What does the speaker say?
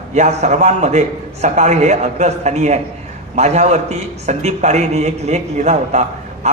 या सर्वांमध्ये सकाळ हे अग्रस्थानी आहे. माझ्यावरती संदीप काळे यांनी एक लेख लिहिला होता.